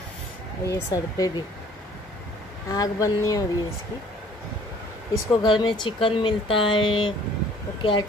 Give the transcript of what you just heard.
और ये सर पे भी आग बंद नहीं हो रही है इसकी। इसको घर में चिकन मिलता है और कैट।